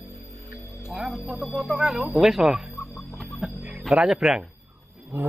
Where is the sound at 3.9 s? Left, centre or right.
Centre.